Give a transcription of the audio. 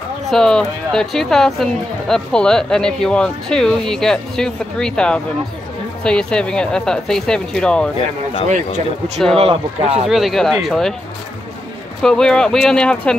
So they're 2,000 a pullet, and if you want two, you get two for 3,000. So you're saving it. So you're saving $2. Yeah, so, which is really good actually. But we only have 10.